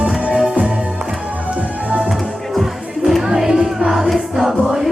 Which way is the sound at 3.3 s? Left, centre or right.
Centre.